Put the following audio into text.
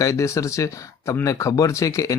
કાયદેસર છે? તમને ખબર છે કે?